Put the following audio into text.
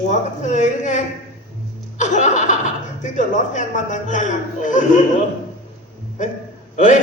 หัวกระเทยหรือไง ถึงเดือดร้อนแทนมันนางจังอะ โอ้โห เฮ้ย เฮ้ย